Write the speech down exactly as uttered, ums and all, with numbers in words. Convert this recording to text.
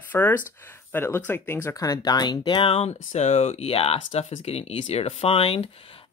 First, but it looks like things are kind of dying down. So yeah, stuff is getting easier to find.